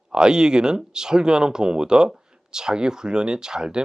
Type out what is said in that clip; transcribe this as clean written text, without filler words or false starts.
아이에게는 설교하는 부모보다 자기 훈련이 잘 된